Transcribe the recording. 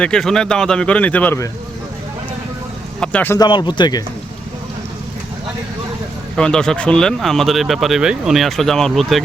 দেখে শুনে দামাদামি করে নিতে পারবে। আপনি আসেন জামালপুর থেকে। এবং দর্শক শুনলেন আমাদের এই ব্যাপারী ভাই, উনি আসলো জামালপুর থেকে।